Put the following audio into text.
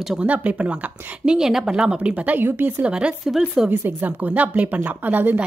வந்து அப்ளை பண்ணுவாங்க. நீங்கள் என்ன பண்ணலாம் அப்படின்னு பார்த்தா யூபிஎஸ்சியில் வர சிவில் சர்வீஸ் எக்ஸாமுக்கு வந்து அப்ளை பண்ணலாம். அதாவது இந்த